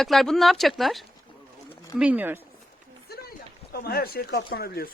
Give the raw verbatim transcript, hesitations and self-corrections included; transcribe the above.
Bunu ne yapacaklar? Bilmiyoruz. Ama her şey katlanabiliyor.